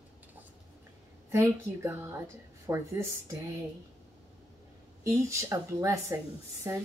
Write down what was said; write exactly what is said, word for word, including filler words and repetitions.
Thank you, God, for this day, each a blessing sent.